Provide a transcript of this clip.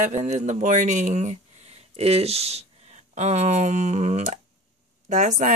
7 in the morning ish. Last night.